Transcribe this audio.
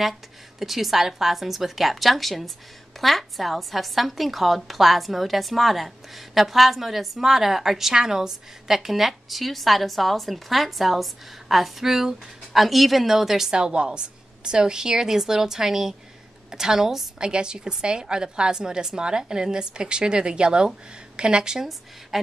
The two cytoplasms with gap junctions, plant cells have something called plasmodesmata. Now, plasmodesmata are channels that connect two cytosols and plant cells through, even though they're cell walls. So here, these little tiny tunnels, I guess you could say, are the plasmodesmata, and in this picture, they're the yellow connections. And